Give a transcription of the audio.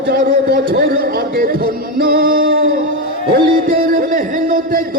হাজারো বছর আগে ধন্য অলিদের মেহনতে।